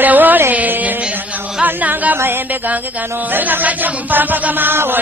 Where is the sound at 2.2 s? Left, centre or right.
Right.